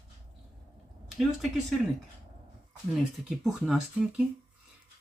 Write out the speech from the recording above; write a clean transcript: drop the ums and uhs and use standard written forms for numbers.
І ось такі сирники. Вони ось такі пухнастенькі.